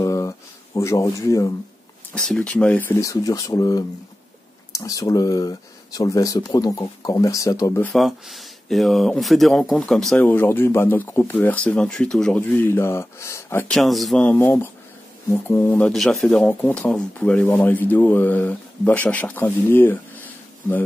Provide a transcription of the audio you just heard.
Aujourd'hui, c'est lui qui m'avait fait les soudures sur le VSE Pro, donc encore merci à toi Buffa. Et on fait des rencontres comme ça, et aujourd'hui, bah, notre groupe RC28, aujourd'hui, il a à 15-20 membres. Donc on a déjà fait des rencontres, hein, vous pouvez aller voir dans les vidéos, Bâche à Chartrainvilliers.